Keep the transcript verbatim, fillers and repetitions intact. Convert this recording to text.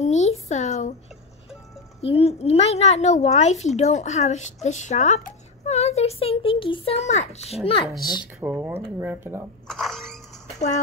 Me, so you you might not know why if you don't have a sh- the shop. Oh, they're saying thank you so much, much. Okay, That's cool. Why don't we wrap it up? Wow.